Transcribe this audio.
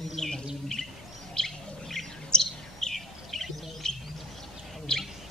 Aowa.